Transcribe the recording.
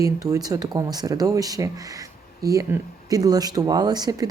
Орієнтується у такому середовищі і підлаштувалася під.